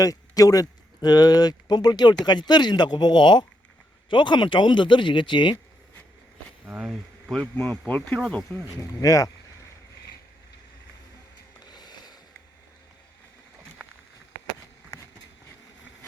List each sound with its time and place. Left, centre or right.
0.0 s speech: left
6.8 s speech: centre
7.9 s speech: left
8.7 s speech: left
11.6 s a sound: left